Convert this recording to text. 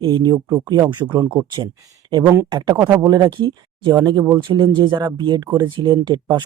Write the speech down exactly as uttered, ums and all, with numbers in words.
এই নিয়োগ প্রক্রিয়া অংশগ্রহণ করছেন। এবং একটা কথা বলে রাখি যে অনেকে বলছিলেন যে যারা বিএড করেছিলেন, টেট পাস।